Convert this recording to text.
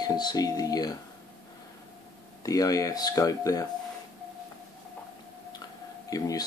You can see the AF scope there, giving you